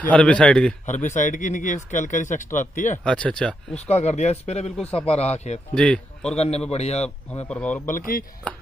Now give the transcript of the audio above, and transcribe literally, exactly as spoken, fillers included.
Herbicide की। Herbicide की इनकी कैलकरिस एक्स्ट्रा आती है। अच्छा अच्छा। उसका कर दिया स्प्रे, बिल्कुल सफा रहा खेत जी। और गन्ने में बढ़िया हमें प्रभाव, बल्कि।